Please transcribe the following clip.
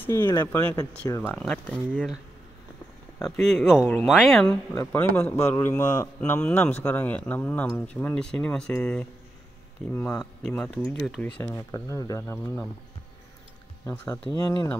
Sih levelnya kecil banget anjir. Tapi oh lumayan, levelnya baru 566 sekarang ya, 66. Cuman di sini masih 557 tulisannya, padahal udah 66. Yang satunya ini.